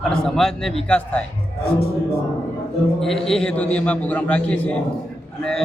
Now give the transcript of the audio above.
અને સમાજને વિકાસ થાય એ હેતુથી અમે પ્રોગ્રામ રાખીએ છીએ અને.